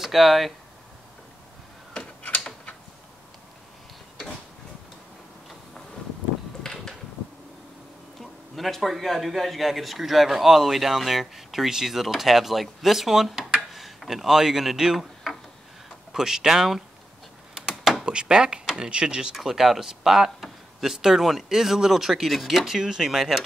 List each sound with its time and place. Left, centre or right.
0.0 s speech: centre
2.0 s a sound: centre
6.6 s a sound: centre
8.2 s speech: centre
17.6 s door: centre
18.0 s speech: centre
19.3 s speech: centre